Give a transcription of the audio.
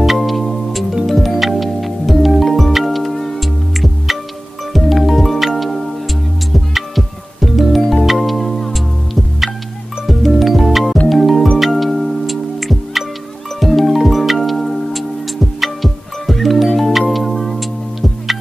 (no speech)